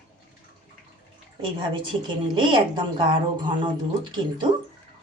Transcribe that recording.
এইভাবে ছেঁকে নিলেই একদম গাঢ় ঘন দুধ কিন্তু।